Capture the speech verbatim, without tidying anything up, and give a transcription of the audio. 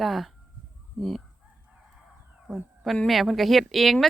จ้า นี่ เพิ่นเพิ่นแม่เพิ่นก็เฮ็ดเองนะ